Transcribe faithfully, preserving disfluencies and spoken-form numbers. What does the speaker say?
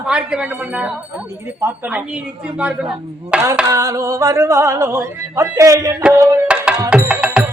பார்க்க வேண்டும் அண்ணா. அன்னி பார்க்கணும். அண்ணி நிச்சயம் பார்க்கணும். வாராலோ வருவாளோ அத்தே என்ன வருவாளோ.